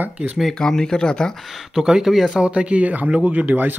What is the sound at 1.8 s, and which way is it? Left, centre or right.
A man's voice, centre.